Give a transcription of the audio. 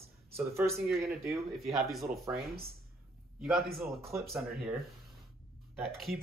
So the first thing you're gonna do, if you have these little frames, you got these little clips under here that keep